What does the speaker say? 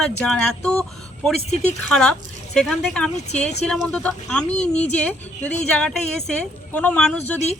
যান, এত পরিস্থিতি খারাপ, সেখান থেকে আমি চেয়েছিলাম অন্তত আমি নিজে যদি এই জায়গাটায় এসে কোনো মানুষ যদি।